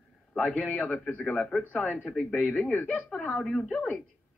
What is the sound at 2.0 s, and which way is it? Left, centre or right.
Speech, centre.